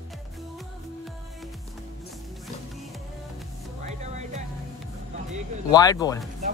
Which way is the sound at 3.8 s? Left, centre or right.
Centre.